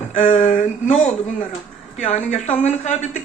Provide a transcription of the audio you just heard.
Ne oldu bunlara? Yani yaşamlarını kaybettik.